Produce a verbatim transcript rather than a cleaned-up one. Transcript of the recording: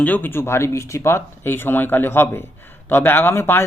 কিছু ভারী বৃষ্টিপাত এই সময়কালে হবে। তবে আগামী পাঁচ।